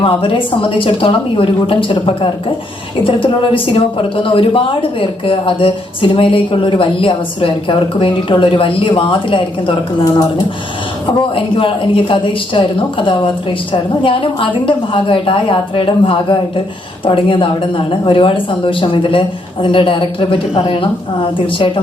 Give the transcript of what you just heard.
അവരെ സംബന്ധിച്ചിടത്തോളം ഈ ഒരു കൂട്ടം ചെറുപ്പക്കാർക്ക് ഇത്തരത്തിലുള്ള ഒരു സിനിമ പുറത്തു വന്ന ഒരുപാട് പേർക്ക് അത് സിനിമയിലേക്കുള്ള ഒരു വലിയ അവസരമായിരിക്കും, അവർക്ക് വേണ്ടിയിട്ടുള്ള ഒരു വലിയ വാതിലായിരിക്കും തുറക്കുന്നതെന്ന് പറഞ്ഞു. അപ്പോൾ എനിക്ക് കഥ ഇഷ്ടമായിരുന്നു, കഥാപാത്രം ഇഷ്ടമായിരുന്നു. ഞാനും അതിന്റെ ഭാഗമായിട്ട്, ആ യാത്രയുടെ ഭാഗമായിട്ട് തുടങ്ങിയത് അവിടെ നിന്നാണ്. ഒരുപാട് സന്തോഷം. ഇതിൽ അതിന്റെ ഡയറക്ടറെ പറ്റി പറയണം. തീർച്ചയായിട്ടും.